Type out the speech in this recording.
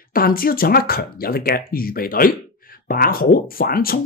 但只要掌握強有力嘅預備隊，把好反衝。